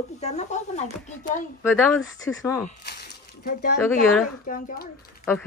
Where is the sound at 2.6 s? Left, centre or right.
Left.